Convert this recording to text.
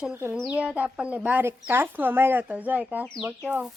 કરીને હતા આપણને બહાર એક કાચમાં માર્યો હતો. જાય કાચબો કેવો.